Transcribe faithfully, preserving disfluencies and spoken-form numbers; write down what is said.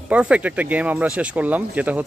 Perfect একটা game আমরা শেষ করলাম, যেটা হচ্ছে।